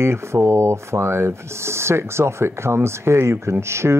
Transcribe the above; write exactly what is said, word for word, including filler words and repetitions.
Four, five, six, off it comes. Here you can choose.